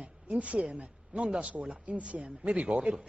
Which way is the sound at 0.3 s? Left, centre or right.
Right.